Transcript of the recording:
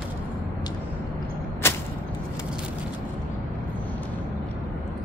(no speech)